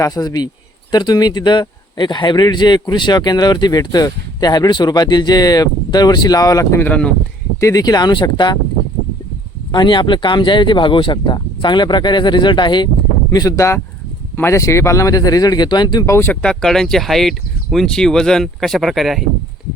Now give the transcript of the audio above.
असंच बी, तर तुम्ही तिथं एक हायब्रिड जे कृषी सेवा केंद्रावरती भेटतं, ते हायब्रिड स्वरूपातील जे दरवर्षी लावावं लागतं मित्रांनो, ते देखील आणू शकता आणि आपलं काम जे आहे ते भागवू शकता. चांगल्या प्रकारे याचा रिझल्ट आहे. मी सुद्धा माझ्या शेळीपालनामध्ये त्याचा रिझल्ट घेतो आणि तुम्ही पाहू शकता करड्यांची हाईट, उंची, वजन कशा प्रकारे आहे.